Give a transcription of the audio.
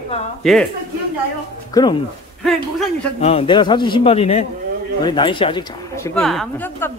예. 기억나요? 그럼. 목사님. 내가 사준 신발이네. 우리 나인 씨 아직 잘 신고 있네. 안경값.